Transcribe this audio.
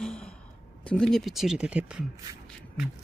둥근 예빛 칠이대 대품.